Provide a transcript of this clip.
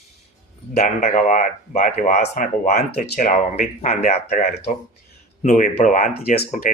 దండగ వాటి వాసనకు వాంతి వచ్చేలా ఉంది అంది అత్తగారితో. నువ్వు ఇప్పుడు వాంతి చేసుకుంటే.